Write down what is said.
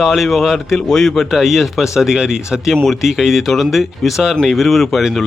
ஆலை விவகாரத்தில் ஓய்வு பெற்ற IFS அதிகாரி சத்தியமூர்த்தி கைதை தொடர்ந்து விசாரணை விறுவிறுப்பு அடைந்துள்ளது.